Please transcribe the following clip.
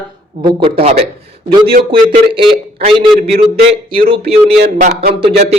ভোগ করতে হবে। যদিও কুয়েতের এই আইনের বিরুদ্ধে ইউরোপ ইউনিয়ন বা আন্তর্জাতিক